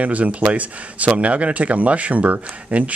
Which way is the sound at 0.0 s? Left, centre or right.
Right.